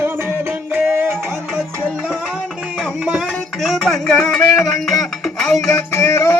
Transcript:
தங்க. அந்த செல்லாண்டி அம்மனுக்கு தங்கமே தங்க. அவங்க தேரோ.